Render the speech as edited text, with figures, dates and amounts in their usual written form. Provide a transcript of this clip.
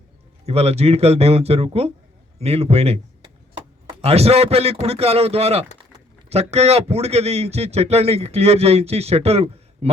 ఇవాళ జీడికల్ దేవుని చెరువుకు నీళ్లు పోయినాయి. అశ్రావపల్లి కుడి కాలువ ద్వారా చక్కగా పూడిక తీయించి చెట్లన్నీ క్లియర్ చేయించి షట్టర్.